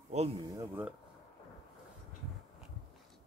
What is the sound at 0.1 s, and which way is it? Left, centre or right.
Speech, right.